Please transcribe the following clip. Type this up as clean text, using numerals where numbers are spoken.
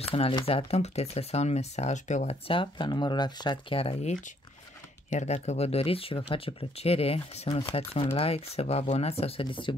Personalizată, îmi puteți lăsa un mesaj pe WhatsApp la numărul afișat chiar aici. Iar dacă vă doriți și vă face plăcere să-mi lăsați un like, să vă abonați sau să distribuiți.